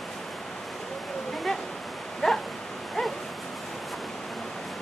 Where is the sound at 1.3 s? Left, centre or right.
Centre.